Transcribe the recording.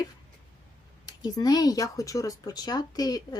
І з неї я хочу розпочати.